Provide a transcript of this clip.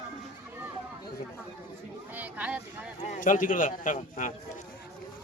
চল, ঠিক করে দাও টাকা। হ্যাঁ।